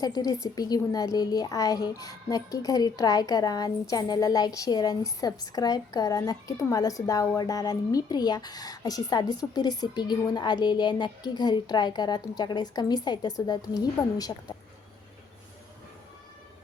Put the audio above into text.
साठी रेसिपी घेऊन आलेली आहे. नक्की घरी ट्राय करा आणि चॅनलला लाईक, शेअर आणि सबस्क्राईब करा. नक्की तुम्हालासुद्धा आवडणार. आणि मी प्रिया अशी साधी सोपी रेसिपी घेऊन आलेली आहे. नक्की घरी ट्राय करा. तुमच्याकडे कमी साहित्यसुद्धा तुम्हीही बनवू शकता.